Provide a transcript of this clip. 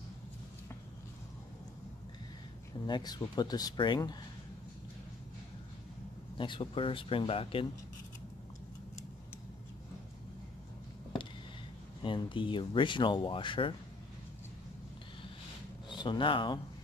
And next we'll put the spring. Next we'll put our spring back in. And the original washer. So now